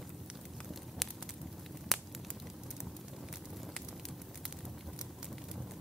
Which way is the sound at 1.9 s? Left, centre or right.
Centre.